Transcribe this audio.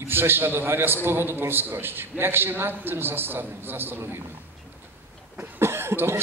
I prześladowania z powodu polskości. Jak się nad tym zastanowimy, to